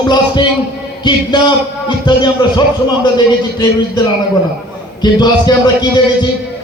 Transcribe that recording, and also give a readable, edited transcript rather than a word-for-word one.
Blasting, kidnap ইত্যাদি আমরা সবসময় আমরা দেখেছি টেররিস্টদের আনাগোনা। কিন্তু আজকে আমরা কি দেখেছি?